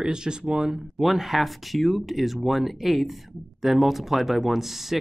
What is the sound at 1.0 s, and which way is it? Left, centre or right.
Speech, centre.